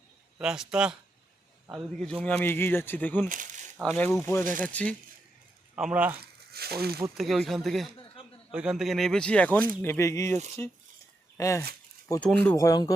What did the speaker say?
রাস্তা আর ওদিকে জমি। আমি এগিয়ে যাচ্ছি, দেখুন আমি একবার উপরে দেখাচ্ছি। আমরা ওই উপর থেকে ওইখান থেকে নেমেছি, এখন নেমে এগিয়ে যাচ্ছি। হ্যাঁ, প্রচণ্ড ভয়ঙ্কর।